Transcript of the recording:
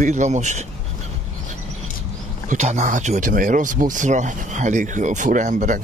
Villamos, utána átültem egy rossz buszra, elég fura emberek.